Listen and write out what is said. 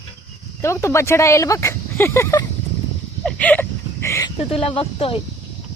तर बघ, तो बछडा येईल बघ, तो तुला बघतोय.